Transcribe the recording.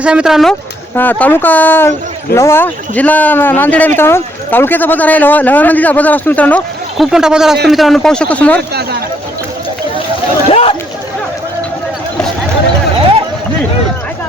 आहे मित्रांनो. तालुका लोहा, जिल्हा नांदेड आहे मित्रांनो. तालुक्याचा बाजार आहे लोहा, लोह्यामधीचा बाजार असतो मित्रांनो. खूप मोठा बाजार असतो मित्रांनो. पाहू शकता समोर.